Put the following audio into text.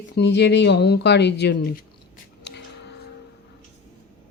নিজের এই অহংকারের জন্যে।